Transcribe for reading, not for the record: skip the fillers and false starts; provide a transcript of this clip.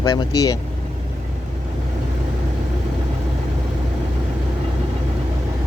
ไปเมื่อกี้เอง